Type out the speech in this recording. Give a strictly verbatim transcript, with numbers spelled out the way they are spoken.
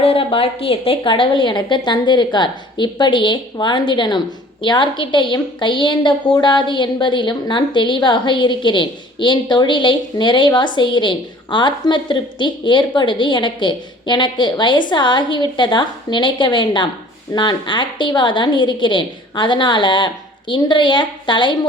வாழுற பாக்கியத்தை கடவுள் எனக்கு தந்திருக்கார். இப்படியே வாழ்ந்திடணும். யார்கிட்டயும் கையேந்தக் கூடாது என்பதிலும் நான் தெளிவாக இருக்கிறேன். என் தொழிலை நிறைவா செய்கிறேன். ஆத்ம திருப்தி ஏற்படுது எனக்கு. எனக்கு வயசு ஆகிவிட்டதா நினைக்க வேண்டாம். நான் ஆக்டிவா தான் இருக்கிறேன். அதனால இன்றைய தலைமுறை.